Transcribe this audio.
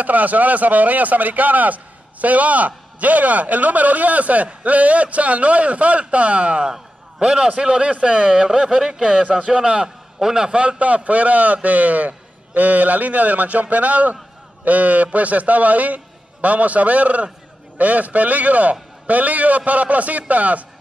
Nacionales salvadoreñas americanas. Se va, llega el número 10, le echa, no hay falta. Bueno, así lo dice el referee, que sanciona una falta fuera de la línea del manchón penal. Pues estaba ahí. Vamos a ver, es peligro, peligro para Placitas.